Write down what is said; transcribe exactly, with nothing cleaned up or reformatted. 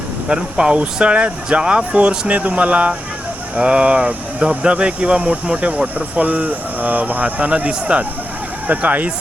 कारण पावसाळ्यात ज्या फोर्सने तुम्हाला अ, धबधबे किंवा मोठमोठे वॉटरफॉल वाहताना दिसतात, तर काहीच.